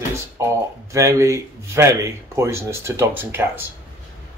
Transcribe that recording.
Are very, very poisonous to dogs and cats.